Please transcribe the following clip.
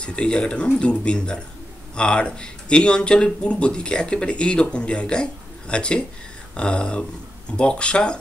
এই জায়গাটার নাম দূরবীনদারা। আর এই অঞ্চলের পূর্ব দিকে একেবারে এই রকম জায়গায় আছে বক্সা।